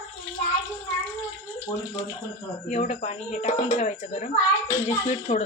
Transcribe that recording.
एवढं पाणी हे टाकून ठेवायचं गरम, म्हणजे पीठ थोडं.